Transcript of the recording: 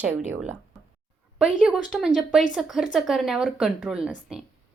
व्हिडिओला. पहिली गोष्ट म्हणजे पैसे खर्च करण्यावर कंट्रोल नसणे.